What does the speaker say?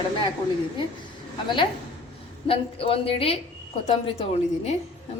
ಕಡಿಮೆ ಹಾಕ್ಕೊಂಡಿದ್ದೀನಿ. ಆಮೇಲೆ ನನ್ನ ಒಂದು ಇಡೀ ಕೊತ್ತಂಬರಿ ತೊಗೊಂಡಿದ್ದೀನಿ.